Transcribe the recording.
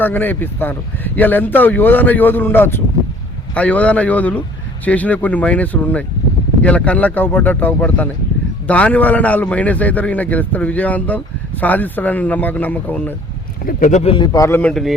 వేపిస్తారు. ఇవాళ ఎంత యోధాన యోధులు ఉండవచ్చు, ఆ యోధాన యోధులు చేసిన కొన్ని మైనస్లు ఉన్నాయి. ఇలా కళ్ళకు అవపడ్డట్టు అవపడుతున్నాయి. దాని వలన వాళ్ళు మైనస్ అవుతారు, ఈయన గెలుస్తాడు, విజయవంతం సాధిస్తాడని మాకు నమ్మకం ఉన్నది. అంటే పెద్దపల్లి పార్లమెంటు.